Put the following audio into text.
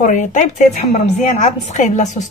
يطيب تيتحمر مزيان، عاد نسقيه ب la sauce.